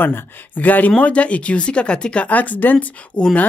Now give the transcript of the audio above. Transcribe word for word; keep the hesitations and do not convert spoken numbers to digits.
Gari moja ikihusika katika accident una.